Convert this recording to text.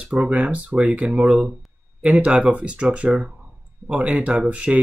Programs where you can model any type of structure or any type of shape.